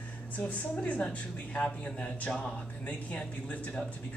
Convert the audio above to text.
So if somebody's not truly happy in that job and they can't be lifted up to become